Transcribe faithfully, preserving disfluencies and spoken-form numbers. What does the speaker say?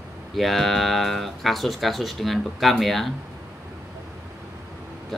Ya kasus-kasus dengan bekam ya.